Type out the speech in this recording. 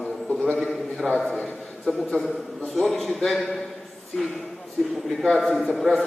По далеких еміграціях. Це на сьогоднішній день ці публікації, ця преса.